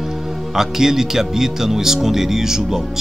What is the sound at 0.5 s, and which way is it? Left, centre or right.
Speech, centre.